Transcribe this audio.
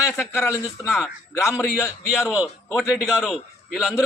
సహకారాలు అందిస్తున్న గ్రామ విఆర్ఓ కోటిరెడ్డి గారు, వీళ్ళందరూ.